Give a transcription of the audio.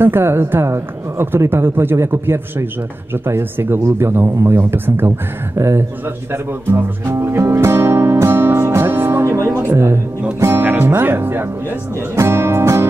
Piosenka, tak, o której Paweł powiedział jako pierwszej, że ta jest jego ulubioną moją piosenką. Może dać gitary, bo mam wrażenie, że w ogóle nie było jej. Tak? Nie ma gitary. No, teraz Nie ma? Jest, jakoś. Jest? Nie, nie.